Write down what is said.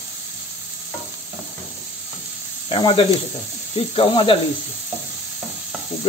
É uma delícia, cara. Fica uma delícia. O